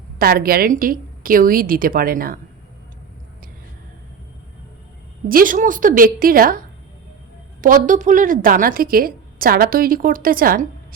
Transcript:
তার গ্যারেন্টি কেউই দিতে পারে না। যে সমস্ত ব্যক্তিরা পদ্মফুলের দানা থেকে চারা তৈরি করতে চান,